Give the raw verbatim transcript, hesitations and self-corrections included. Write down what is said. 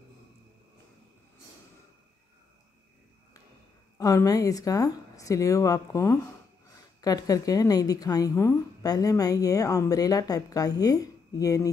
और मैं इसका स्लीव आपको कट करके नहीं दिखाई हूँ। पहले मैं ये अम्ब्रेला टाइप का ही ये।